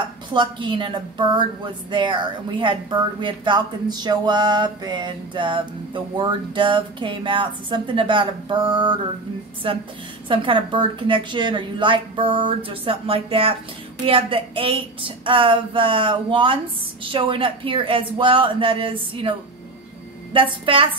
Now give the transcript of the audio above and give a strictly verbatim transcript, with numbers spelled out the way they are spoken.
Plucking, and a bird was there, and we had bird, we had falcons show up, and um, the word dove came out. So something about a bird or some some kind of bird connection, or you like birds or something like that. We have the Eight of uh, Wands showing up here as well, and that is, you know, that's fast.